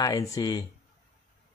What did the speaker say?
5 NC.